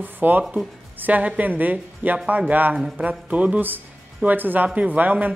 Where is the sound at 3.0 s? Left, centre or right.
Right.